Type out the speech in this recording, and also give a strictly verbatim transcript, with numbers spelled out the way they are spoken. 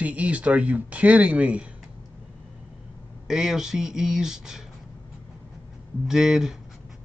East, are you kidding me? A F C East did.